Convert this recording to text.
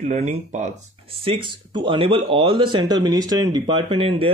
learning paths. 6. To enable all the central minister and department and their